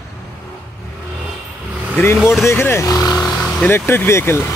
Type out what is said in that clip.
Green board देख रहे हैं, इलेक्ट्रिक व्हीकल।